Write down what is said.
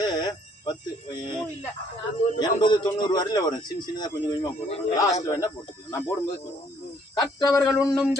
10, 80, 90 வரையில வரும். சின்ன சின்னதாக கொஞ்சம் கொஞ்சமாக போட்டுக்கலாம். லாஸ்ட் வேணா போட்டுக்கலாம். நான் போடும்போது சொல்லுவேன். கற்றவர்கள் உண்ணும்.